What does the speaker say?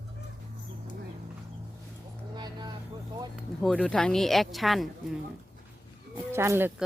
โอ้โหดูทางนี้ action เหลือเกิน.